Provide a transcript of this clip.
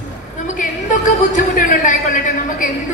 നമുക്ക് എന്തൊക്കെ ബുദ്ധിമുട്ടുകൾ ഉണ്ടായിക്കൊള്ളട്ടെ, നമുക്ക് എന്ത്